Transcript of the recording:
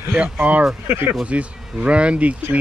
R because it's Randy Queen.